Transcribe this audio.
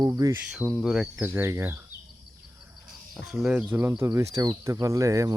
খুবই সুন্দর একটা জায়গা। আসলে ঝুলন্ত ব্রিজটা উঠতে পারলে।